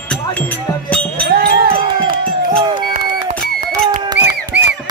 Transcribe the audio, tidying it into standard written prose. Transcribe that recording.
பாடிடவே.